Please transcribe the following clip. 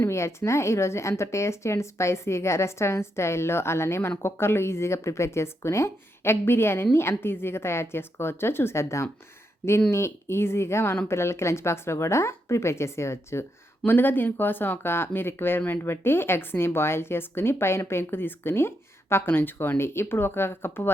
మీ అర్చన. ఈరోజు ఎంతో tasty and స్పైసీగా రెస్టారెంట్ స్టైల్లో అలానే మనం కుక్కర్లో ఈజీగా ప్రిపేర్ చేసుకునే ఎగ్ బిర్యానీని ఎంత ఈజీగా తయారు చేసుకోవచ్చో చూసేద్దాం. దీన్ని ఈజీగా మనం పిల్లలకి లంచ్ బాక్స్లో కూడా ప్రిపేర్ చేసేయవచ్చు. ముందుగా దీనికోసం ఒక మీ రిక్వైర్మెంట్ బట్టి ఎగ్స్ని బాయిల్ చేసుకుని పైన పెంకు తీసుకుని పక్కన ఉంచుకోండి. ఇప్పుడు ఒక కప్పు.